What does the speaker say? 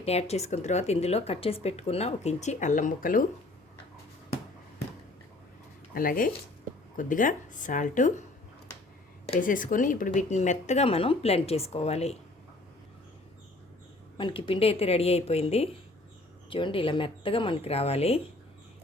Add చేసుకున్న తర్వాత ఇందులో కట్ చేసి పెట్టుకున్న 1 ఇంచి అల్లం ముక్కలు, అలాగే కొద్దిగా సాల్టు వేసేసుకొని ఇప్పుడు వీటిని మెత్తగా మనం బ్లెండ్ చేసుకోవాలి. మనకి పిండి అయితే రెడీ అయిపోయింది. చూడండి, ఇలా మెత్తగా మనకి రావాలి.